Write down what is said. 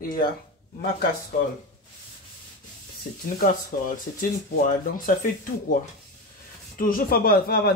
Et ma casserole. C'est une casserole, c'est une poêle, donc ça fait tout quoi. Toujours faut avoir.